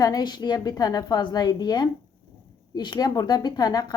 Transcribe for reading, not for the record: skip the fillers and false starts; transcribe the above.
Tane işleyen, bir tane fazla edeyim. İşleyen burada bir tane.